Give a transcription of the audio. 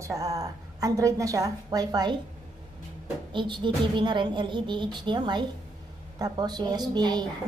Sa Android na siya, Wi-Fi, HD TV na rin, LED, HDMI, tapos USB.